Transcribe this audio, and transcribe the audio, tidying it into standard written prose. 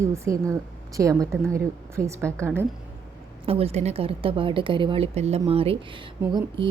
Use ചെയ്യാൻ പറ്റുന്ന ഒരു ഫേസ് പാക്കാണ്. അതുപോലെ തന്നെ കറുത്ത പാട്, കരുവാളിപ്പെല്ലാം മാറി മുഖം.